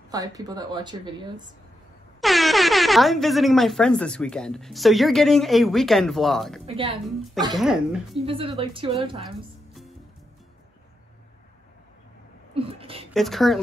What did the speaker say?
5 people that watch your videos. I'm visiting my friends this weekend, so you're getting a weekend vlog. Again. Again? You visited like 2 other times. It's currently